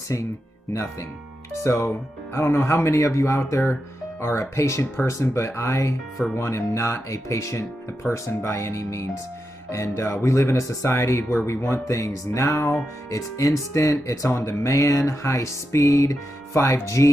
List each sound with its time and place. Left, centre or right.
0.1 s music: left
1.6 s music: left
10.9 s speech: left
11.9 s music: left